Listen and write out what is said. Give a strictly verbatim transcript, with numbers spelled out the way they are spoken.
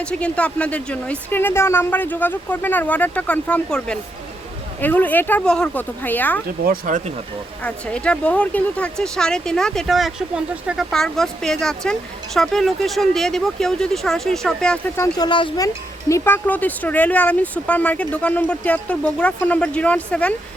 কিন্তু আপনাদের জন্য। স্ক্রিনে দেওয়া নাম্বারে যোগাযোগ করবেন আর অর্ডারটা কনফার্ম করবেন। এগুলো, এটার বহর কত ভাইয়া? এটা বহর সাড়ে তিন হাত বহর। আচ্ছা, এটার বহর কিন্তু থাকছে সাড়ে তিন হাত। এটাও একশো পঞ্চাশ টাকা পার গজ পেয়ে যাচ্ছেন। শপের লোকেশন দিয়ে দিব, কেউ যদি সরাসরি শপে আসতে চান চলে আসবেন নিপা cloth store, railway আলামিন সুপার মার্কেট, দোকান নম্বর তিয়াত্তর, Bogura, phone number zero one seven.